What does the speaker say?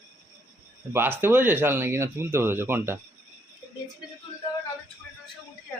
বাঁচতে বলেছো চাল নাকি না তুলতে বলেছো, কোনটা? বেছে বেছে তুলতে হবে, নাহলে ছুঁড়ে টুড়ে সব উঠে যাবে।